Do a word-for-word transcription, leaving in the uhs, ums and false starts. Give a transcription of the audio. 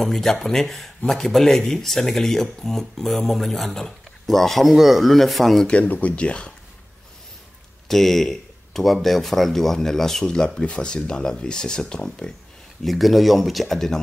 Ñu jàpp ne Macky ba léegi Sénégal yi ëpp moom la ñu àndal. Waaw, xam nga lu ne fàng kenn du ko jeex, te tubaab day faral di wax ne la chose la plus facile dans la vie, c'est se tromper. Li gën a yomb ci àddina.